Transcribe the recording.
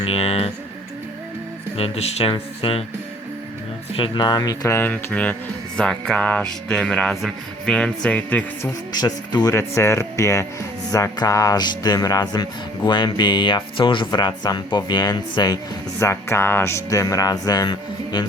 Wtedy szczęście przed nami klęknie. Za każdym razem więcej tych słów, przez które cierpię. Za każdym razem głębiej ja wciąż wracam po więcej. Za każdym razem.